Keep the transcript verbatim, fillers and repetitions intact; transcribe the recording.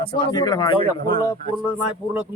जाऊ द्या, पुरलं पुरलं नाही पुरलं.